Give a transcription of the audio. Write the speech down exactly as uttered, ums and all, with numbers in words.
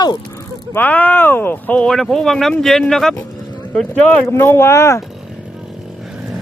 ว้าวโหน้ำพุวังน้ำเย็นนะครับ สุดยอดกับโนวา